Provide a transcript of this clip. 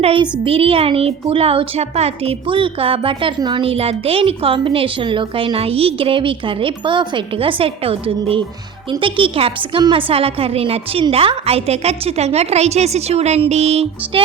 Rice, biryani, pulao, chapati, phulka, butter naan ఇలా దేని కాంబినేషన్లోకైనా ఈ గ్రేవీ కర్రీ పర్ఫెక్ట్గా సెట్ అవుతుంది. ఇంతకీ క్యాప్సికమ్ మసాలా కర్రీ నచ్చిందా? అయితే ఖచ్చితంగా ట్రై చేసి చూడండి.